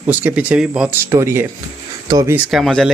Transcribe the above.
उसके पीछे भी बहुत स्टोरी है, तो अभी इसका मज़ा ले।